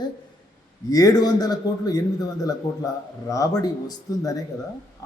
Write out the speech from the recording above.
700 కోట్లు 800 కోట్ల రాబడి వస్తుందనే కదా.